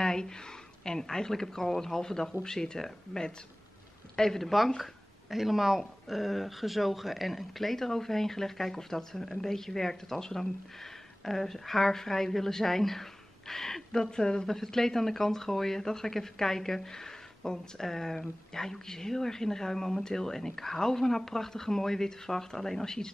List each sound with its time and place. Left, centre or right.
0.0 s a sound: left
0.8 s speech: centre
4.2 s speech: centre
5.3 s speech: centre
14.1 s speech: left
14.5 s speech: centre